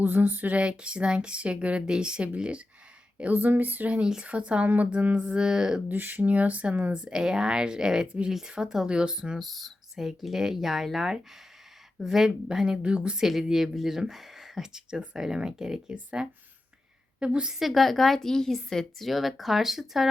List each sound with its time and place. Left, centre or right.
0.0 s a sound: right
0.5 s speech: right
3.3 s a sound: right
4.2 s speech: right
4.6 s a sound: right
5.0 s speech: right
5.9 s speech: right; by 9.4 s centre
9.4 s speech: centre
13.2 s speech: centre
17.5 s speech: centre